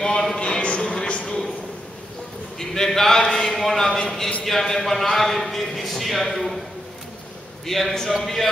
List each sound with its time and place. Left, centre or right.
0.0 s a sound: centre
0.8 s music: left
2.7 s a man's voice: centre
7.6 s a man's voice: centre